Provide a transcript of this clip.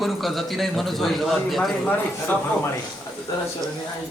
કોઈનું જતી નહીં, મને જોઈ જવા દે. આ તો તારા શરણે આવી.